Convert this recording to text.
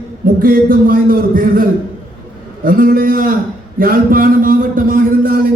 முக்கியத்துவம் வாய்ந்த ஒரு தேர்தல். எங்களுடைய யாழ்ப்பாண மாவட்டமாக இருந்தாலும்.